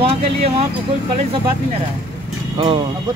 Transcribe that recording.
वहाँ के लिए वहाँ पर कोई पहले से बात नहीं रहा है।